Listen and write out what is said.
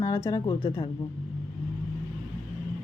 নাড়াচাড়া করতে থাকবো।